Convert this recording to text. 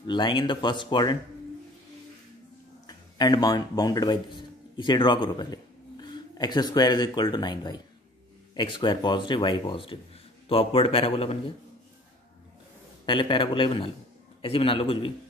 Lying in the first quadrant and bounded by this. इसे draw करो पहले। X square is equal to 9y, x square positive, y positive, तो upward parabola बन गया। पहले parabola ही बना लो, ऐसे ही बना लो कुछ भी।